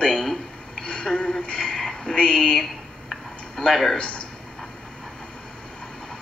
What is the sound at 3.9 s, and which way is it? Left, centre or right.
Speech, left.